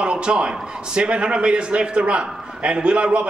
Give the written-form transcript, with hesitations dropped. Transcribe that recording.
Time. 700 metres left to run, and Willow Robin.